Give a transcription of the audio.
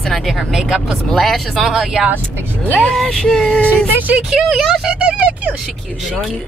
And I did her makeup, put some lashes on her, y'all. She thinks she cute. Lashes. She thinks she cute, y'all. She thinks she cute. She cute. She cute.